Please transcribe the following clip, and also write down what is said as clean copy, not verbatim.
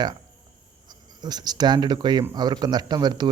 സ്റ്റാൻഡെടുക്കുകയും അവർക്ക് നഷ്ടം വരുത്തുകയും.